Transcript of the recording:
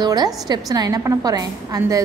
அதோட ஸ்டெப்ஸ் நான் என்ன பண்ண போகிறேன், அந்த.